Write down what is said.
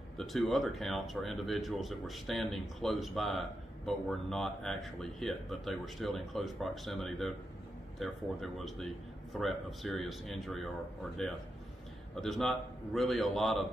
The two other counts are individuals that were standing close by but were not actually hit, but they were still in close proximity. Therefore, there was the threat of serious injury or death. There's not really a lot of